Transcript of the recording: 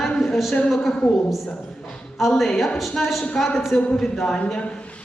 Шерлока Холмса. Але я починаю шукати це оповідання.